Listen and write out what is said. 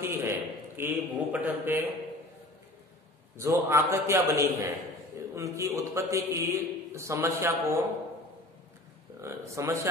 है कि भूपटल पे जो आकृतियां बनी है उनकी उत्पत्ति की समस्या।